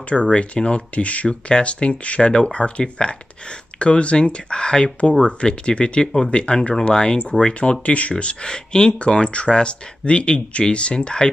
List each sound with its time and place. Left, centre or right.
0.3 s speech: left
7.8 s speech: left
8.1 s speech: left